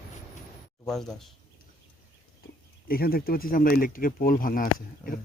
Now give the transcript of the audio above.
সুভাষ দাস। এখানে দেখতে পাচ্ছি যে আমরা ইলেকট্রিকের পোল ভাঙা আছে। এটা।